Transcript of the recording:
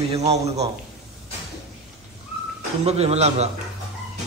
ꯃꯤꯁꯦ ꯉꯥꯎꯕꯅꯤꯀꯣ꯫ ꯆꯨꯝꯕ꯭ꯔꯥ ꯕꯦꯝꯃ, ꯂꯥꯟꯕ꯭ꯔꯥ?